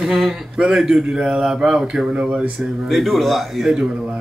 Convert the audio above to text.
But they do that a lot, bro. I don't care what nobody say, bro. They do it a lot. Yeah. They do it a lot.